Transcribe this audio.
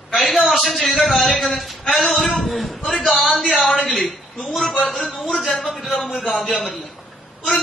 കഴിഞ്ഞ വർഷം ചെയ്ത കാര്യങ്ങൾ, അതായത് ഒരു ഗാന്ധി ആവണമെങ്കിൽ ഒരു 100 ജന്മം കിട്ടിയാൽ നമുക്ക് ഗാന്ധി ആവാൻ പറ്റില്ല. ഒരു